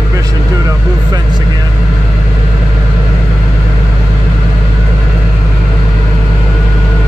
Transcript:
Mission too to move fence again.